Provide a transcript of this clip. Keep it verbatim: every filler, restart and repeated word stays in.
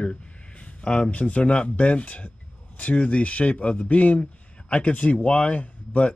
Um, since they're not bent to the shape of the beam, I can see why, but